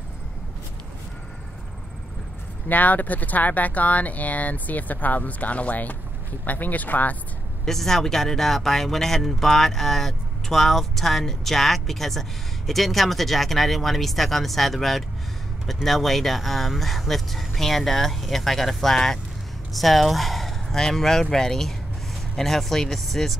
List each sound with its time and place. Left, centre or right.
2.7 s speech: left
7.6 s speech: centre